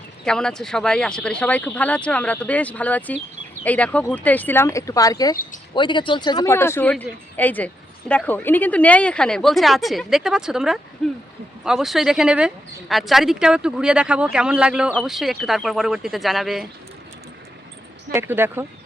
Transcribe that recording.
কেমন আছো সবাই? আশা করি সবাই খুব ভালো আছো। আমরা তো বেশ ভালো আছি। এই দেখো ঘুরতে এসেছিলাম একটু পার্কে, ওইদিকে চলছে যে ফটোশুট। এই যে দেখো, ইনি কিন্তু নেই এখানে, বলছে আছে। দেখতে পাচ্ছ তোমরা? অবশ্যই দেখে নেবে। আর চারিদিকটাও একটু ঘুরিয়ে দেখাবো, কেমন লাগলো অবশ্যই একটু তারপর পরবর্তীতে জানাবে। একটু দেখো।